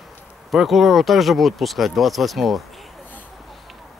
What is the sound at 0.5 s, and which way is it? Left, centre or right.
Speech, centre.